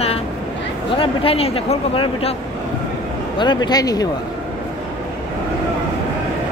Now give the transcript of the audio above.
बर्फ बिठाई नहीं है, खोल को बर्फ बिठाओ, बर्फ बिठाई नहीं हुआ।